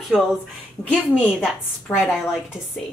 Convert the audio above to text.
Give me that spread I like to see.